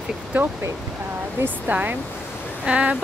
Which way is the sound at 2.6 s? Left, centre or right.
Centre.